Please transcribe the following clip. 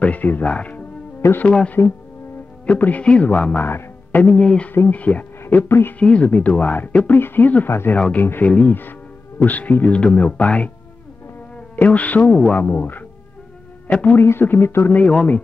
Precisar. Eu sou assim. Eu preciso amar. É minha essência. Eu preciso me doar. Eu preciso fazer alguém feliz. Os filhos do meu pai. Eu sou o amor. É por isso que me tornei homem.